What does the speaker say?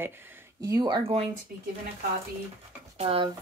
You are going to be given a copy of